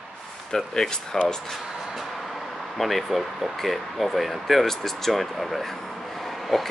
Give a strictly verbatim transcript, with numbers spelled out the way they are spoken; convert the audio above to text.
That exhaust manifold okay away, and there is this joint area. Okay.